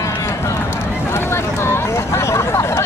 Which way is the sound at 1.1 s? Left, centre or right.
Left.